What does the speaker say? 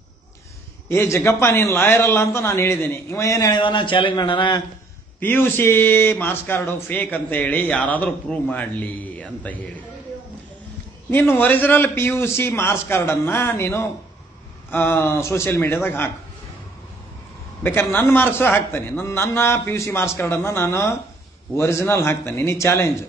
ಏ ಜಗ್ಗಪ್ಪ, ನೀನು ಲಾಯರ್ ಅಲ್ಲ ಅಂತ ನಾನು ಹೇಳಿದ್ದೇನೆ. ಇವ ಏನು ಹೇಳಿದಾನ, ಚಾಲೆಂಜ್ ಮಾಡೋಣ, PUC marks card fake ಅಂತ ಹೇಳಿ ಯಾರಾದರೂ ಪ್ರೂವ್ ಮಾಡಲಿ ಅಂತ ಹೇಳಿ. ನೀನು original PUC marks ಕಾರ್ಡನ್ನು ನೀನು ಸೋಷಿಯಲ್ ಮೀಡಿಯಾದಾಗ ಹಾಕು. ಬೇಕಾದ್ರೆ ನನ್ನ ಮಾರ್ಕ್ಸು ಹಾಕ್ತಾನೆ, ನನ್ನ PUC marks ಕಾರ್ಡನ್ನು ನಾನು ಒರಿಜಿನಲ್ ಹಾಕ್ತೇನೆ. ನೀ ಚಾಲೆಂಜು.